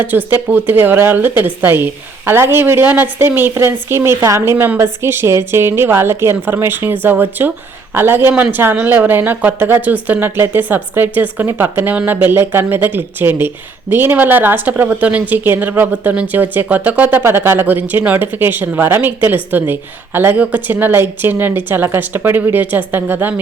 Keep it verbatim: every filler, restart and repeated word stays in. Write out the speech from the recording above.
చూస్తే పూర్తి వివరాలు తెలుస్తాయి. అలాగే ఈ వీడియో నచ్చితే మీ ఫ్రెండ్స్కి, మీ ఫ్యామిలీ మెంబర్స్కి షేర్ చేయండి, వాళ్ళకి ఇన్ఫర్మేషన్ యూజ్ అవ్వచ్చు. అలాగే మన ఛానల్ ఎవరైనా కొత్తగా చూస్తున్నట్లయితే సబ్స్క్రైబ్ చేసుకుని పక్కనే ఉన్న బెల్ ఐకాన్ మీద క్లిక్ చేయండి. దీనివల్ల రాష్ట్ర ప్రభుత్వం నుంచి, కేంద్ర ప్రభుత్వం నుంచి వచ్చే కొత్త కొత్త పథకాల గురించి నోటిఫికేషన్ ద్వారా మీకు తెలుస్తుంది. అలాగే ఒక చిన్న లైక్ చేయండి. చాలా కష్టపడి వీడియో చేస్తాం కదా.